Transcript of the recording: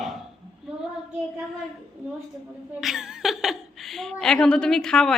বাবা, কেক আবার নষ্ট করে ফেলবে। এখন তো তুমি খাবা।